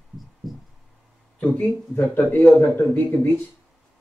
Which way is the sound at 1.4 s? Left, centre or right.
Left.